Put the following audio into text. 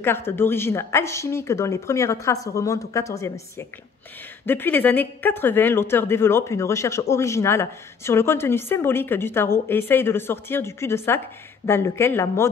Carte d'origine alchimique dont les premières traces remontent au XIVe siècle. Depuis les années 80, l'auteur développe une recherche originale sur le contenu symbolique du tarot et essaye de le sortir du cul-de-sac dans lequel la mode.